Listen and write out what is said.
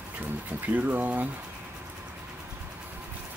Turn the computer on.